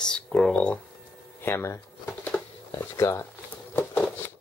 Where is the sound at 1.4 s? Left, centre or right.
Left.